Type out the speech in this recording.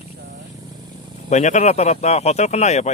Banyak kan rata-rata hotel kena ya Pak?